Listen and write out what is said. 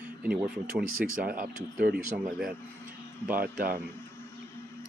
Anywhere from 26 up to 30 or something like that. But